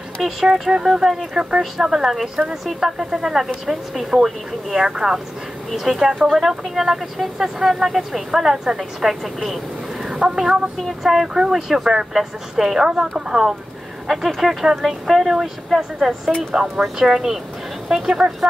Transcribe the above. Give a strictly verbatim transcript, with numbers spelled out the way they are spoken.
Be sure to remove any of your personal belongings from the seat pockets and the luggage bins before leaving the aircraft. Please be careful when opening the luggage bins, as hand luggage may fall out unexpectedly. On behalf of the entire crew, wish you a very pleasant stay or welcome home. And if you're traveling further, wish you a pleasant and safe onward journey. Thank you for flying.